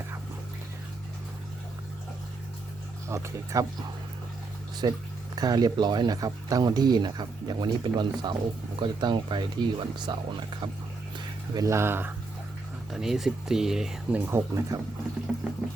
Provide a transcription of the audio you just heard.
ครับ โอเคครับ เซตค่าเรียบร้อยนะครับ ตั้งวันที่นะครับ อย่างวันนี้เป็นวันเสาร์ผมก็จะตั้งไปที่วันเสาร์นะครับ เวลา ตอนนี้ 14:16 นะครับ